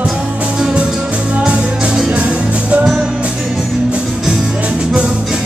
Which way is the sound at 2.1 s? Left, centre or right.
Right.